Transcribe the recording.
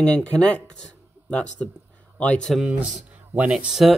And connect, that's the items when it's searched.